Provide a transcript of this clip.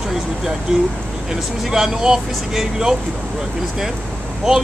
Strings with that dude. And as soon as he got in the office, he gave you the okey doke. Right. You understand? All